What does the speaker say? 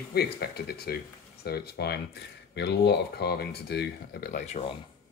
We expected it to, so it's fine. We have a lot of carving to do a bit later on.